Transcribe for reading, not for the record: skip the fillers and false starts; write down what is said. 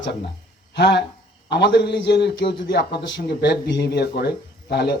চান না। হ্যাঁ, আমাদের রিলিজিয়নের কেউ যদি আপনাদের সঙ্গে ব্যাড বিহেভিয়ার করে, তাহলে।